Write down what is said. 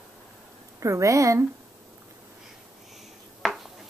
Ruben.